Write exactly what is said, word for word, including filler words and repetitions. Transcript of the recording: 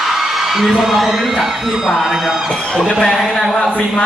มีคนบางคนไม่รู้จักพี่ปานะครับ ผมจะแปลให้ได้ว่าฟรีมา